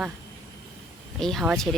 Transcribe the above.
এই হাওয়া ছেড়ে।